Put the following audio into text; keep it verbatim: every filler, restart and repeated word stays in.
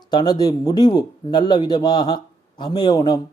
தனது முடிவு நல்ல விதமாக அமையணும்.